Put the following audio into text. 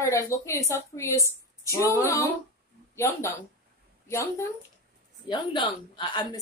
Paradise, located in South Korea's Yeongdong. Yeongdong. I